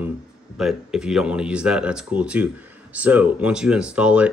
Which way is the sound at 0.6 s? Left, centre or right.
Centre.